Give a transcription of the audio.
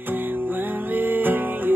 When we